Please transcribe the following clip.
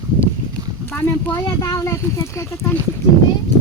బా మేము పోయే దావలేక చెట్టు అయితే కనిపించింది.